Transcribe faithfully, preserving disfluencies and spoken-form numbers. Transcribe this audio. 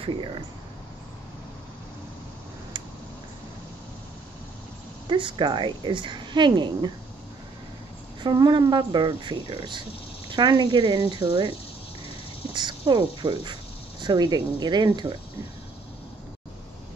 Fear. This guy is hanging from one of my bird feeders, trying to get into it. It's squirrel proof, so he didn't get into it.